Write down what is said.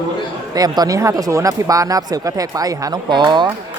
แต้มตอนนี้5-0นะพี่บานนะครับเสิร์ฟกระแทกไปหาน้องปอ